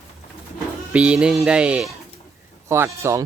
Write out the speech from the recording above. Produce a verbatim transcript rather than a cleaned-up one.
ปีหนึ่งได้คลอดสอง